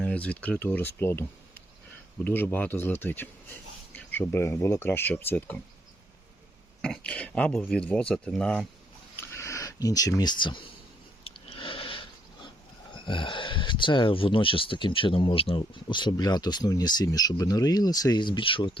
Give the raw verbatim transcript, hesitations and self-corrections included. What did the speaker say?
З відкритого розплоду, бо дуже багато злетить, щоб була краща обсидка. Або відвозити на інше місце. Це водночас таким чином можна ослабляти основні сім'ї, щоб не роїлися, і збільшувати.